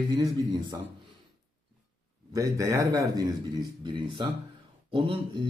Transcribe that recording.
Sevdiğiniz bir insan ve değer verdiğiniz bir insan, onun